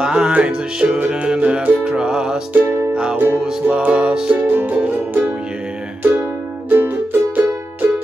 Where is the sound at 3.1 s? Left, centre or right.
Right.